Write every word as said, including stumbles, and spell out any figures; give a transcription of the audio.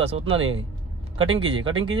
बस उतना नहीं, कटिंग कीजिए, कटिंग कीजिए।